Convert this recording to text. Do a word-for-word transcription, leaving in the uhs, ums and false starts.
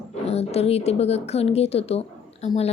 तर इथे बघा खण घेत होतो आम्हाला.